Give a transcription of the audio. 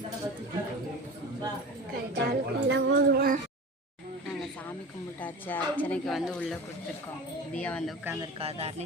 நாங்கள் சாமி கும்பிட்டாச்சு. அர்ச்சனைக்கு வந்து உள்ளே கொடுத்துருக்கோம். தியா வந்து உட்காந்துருக்கா. தரணி.